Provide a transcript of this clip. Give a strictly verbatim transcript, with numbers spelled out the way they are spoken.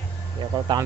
Ya kalau tangan.